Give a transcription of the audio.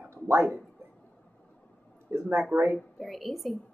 Have to light anything. Isn't that great? Very easy.